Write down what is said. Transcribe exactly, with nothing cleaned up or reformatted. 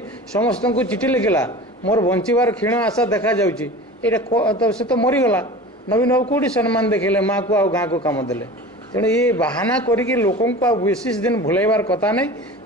ସମସ୍ତଙ୍କୁ ଚିଠି ଲେଖିଲା, ମୋର ବଞ୍ଚିବାର କ୍ଷୀଣ ଆଶା ଦେଖାଯାଉଛି। ଏଇଟା ତ ସେ ତ ମରିଗଲା। ନବୀନ ବାବୁ କେଉଁଠି ସମ୍ମାନ ଦେଖେଇଲେ ମାଆକୁ ଆଉ ଗାଁକୁ କାମ ଦେଲେ? ତେଣୁ ଏ ବାହାନା କରିକି ଲୋକଙ୍କୁ ଆଉ ବିଶେଷ ଦିନ ଭୁଲାଇବାର କଥା ନାହିଁ।